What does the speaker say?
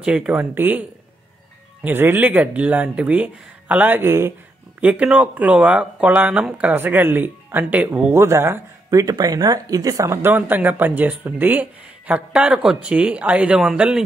వచ్చేటువంటి రెల్లిగడ్డ లాంటివి, అలాగే ఎకినోక్లోవా కొలానం రసగల్లి అంటే ఊద, వీటిపైన ఇది సమర్థవంతంగా పనిచేస్తుంది. హెక్టార్కు వచ్చి 500 నుంచి